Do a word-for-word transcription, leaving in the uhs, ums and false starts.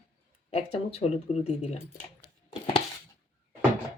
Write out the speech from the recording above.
এক চামচ হলুদ গুঁড়ো দিয়ে দিলাম।